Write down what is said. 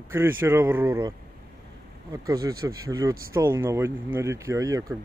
Крейсер «Аврора». Оказывается, лед стал на реке, а я как